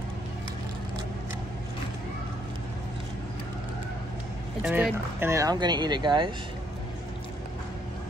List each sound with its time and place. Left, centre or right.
4.6 s speech: centre